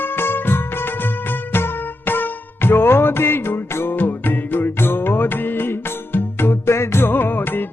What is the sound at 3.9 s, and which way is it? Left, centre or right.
Music, left.